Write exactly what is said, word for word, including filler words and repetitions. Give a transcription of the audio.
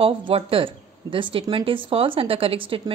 Of water. This statement is false and the correct statement.